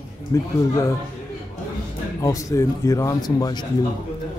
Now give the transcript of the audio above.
Mitbürger aus dem Iran zum Beispiel.